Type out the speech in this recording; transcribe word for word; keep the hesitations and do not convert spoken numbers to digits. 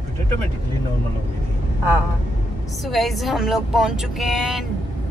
Automatically normal हो गई थी। हाँ। सो गाइस हम लोग पहुंच चुके हैं।